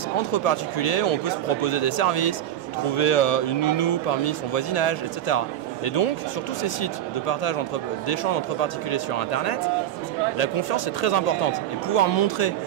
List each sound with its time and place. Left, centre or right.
0.3 s speech: left
6.6 s speech: left